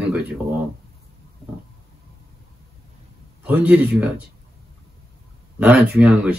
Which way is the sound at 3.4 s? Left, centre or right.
Centre.